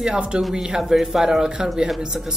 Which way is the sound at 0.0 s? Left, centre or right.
Centre.